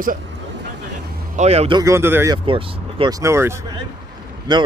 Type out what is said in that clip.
Oh yeah, don't go under there. Yeah, of course. Of course. No worries. No.